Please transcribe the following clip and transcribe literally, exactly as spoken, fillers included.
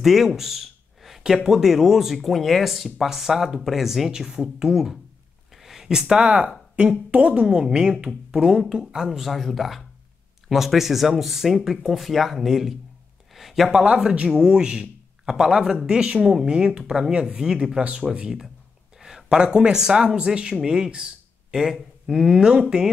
Deus, que é poderoso e conhece passado, presente e futuro, está em todo momento pronto a nos ajudar. Nós precisamos sempre confiar nele. E a palavra de hoje, a palavra deste momento para a minha vida e para a sua vida, para começarmos este mês, é: não